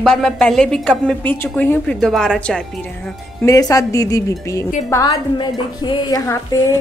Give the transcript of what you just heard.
बार मैं पहले भी कप में पी चुकी हूँ, फिर दोबारा चाय पी रहे हैं, मेरे साथ दीदी भी पिएंगे। के बाद मैं देखिए यहाँ पे।